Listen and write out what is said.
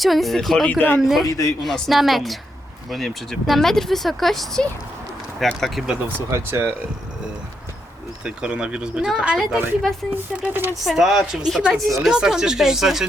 On jest taki ogromny. Holiday u nas w domu. Na metr. Bo nie wiem, czy gdzie Na metr wysokości? Jak takie będą, słuchajcie, ten koronawirus będzie tak No, ale szedł dalej. taki basen jest naprawdę bardzo fajny. Starczy, wystarczająco, I chyba gdzieś ale jest tak dotąd będzie. ciężkie, że słuchajcie,